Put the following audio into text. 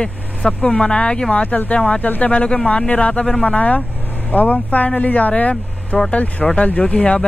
सबको मनाया कि वहाँ चलते हैं वहाँ चलते हैं, पहले कोई मान नहीं रहा था, फिर मनाया। अब हम फाइनली जा रहे हैं थ्रोटल श्रोटल जो कि है।